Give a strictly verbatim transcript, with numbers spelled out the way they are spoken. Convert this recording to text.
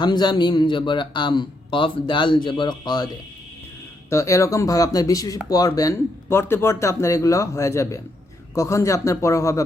হামজা মিম জবর আম, কফ দাল জবর কদ। তো এরকমভাবে আপনার বেশি বেশি পড়বেন, পড়তে পড়তে আপনার এগুলো হয়ে যাবে। কখন যে আপনার পড়া হবে।